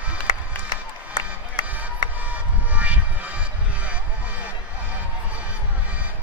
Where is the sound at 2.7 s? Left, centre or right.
Right.